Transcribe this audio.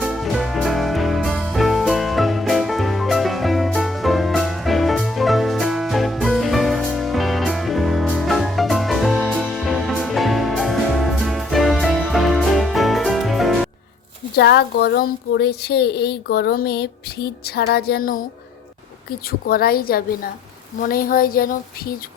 যা গরম পড়েছে, এই গরমে ফ্রিজ ছাড়া যেন কিছু করাই যাবে না। মনে হয় যেন ফ্রিজ।